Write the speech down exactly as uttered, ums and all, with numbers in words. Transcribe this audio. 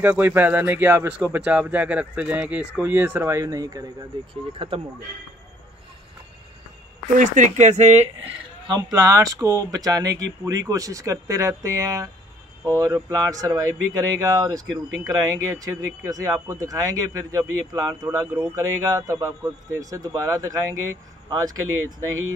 का कोई फ़ायदा नहीं कि आप इसको बचा बचा के रखते जाएं कि इसको ये सर्वाइव नहीं करेगा। देखिए ये ख़त्म हो गया। तो इस तरीके से हम प्लांट्स को बचाने की पूरी कोशिश करते रहते हैं और प्लांट सर्वाइव भी करेगा और इसकी रूटिंग कराएंगे अच्छे तरीके से, आपको दिखाएंगे। फिर जब ये प्लांट थोड़ा ग्रो करेगा तब आपको फिर से दोबारा दिखाएंगे। आज के लिए इतना ही।